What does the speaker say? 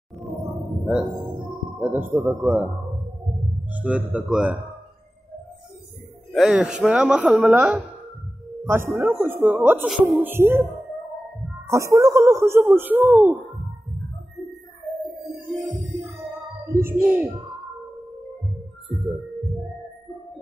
Это что такое? Что это такое? Эй, хшмая махалмала? Хашмала хашмала. Вот что муши? Хашмала хашмала. Сука.